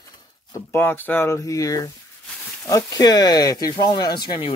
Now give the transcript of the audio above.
The box out of here. Okay, if you follow me on Instagram, you would